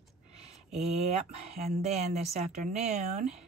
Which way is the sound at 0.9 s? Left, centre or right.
Right.